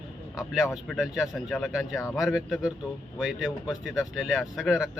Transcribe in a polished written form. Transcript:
आपल्या हॉस्पिटलच्या संचालकांचे आभार व्यक्त करतो व येथे उपस्थित असलेल्या सगळ्या रक्त.